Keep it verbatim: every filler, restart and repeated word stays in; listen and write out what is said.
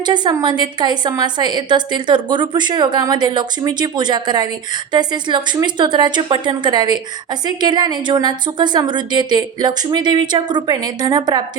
संबंधित काही समस्या येत असतील तर गुरुपुष्य योगामध्ये लक्ष्मीची पूजा करावी, तसेच लक्ष्मी स्तोत्राचे पठण करावे. असे केल्याने जीवनात सुख समृद्धी येते. लक्ष्मी देवीच्या कृपेने धनप्राप्ती.